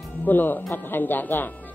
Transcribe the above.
この高半者が。